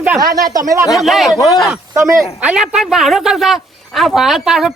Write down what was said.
ના ના, તમે રાખો. તમે. અલ્યા, પણ મારો કહું છું, આ વાળ પાછો.